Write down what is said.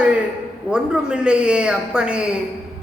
ஒன்றுமில்லையே அப்பனே.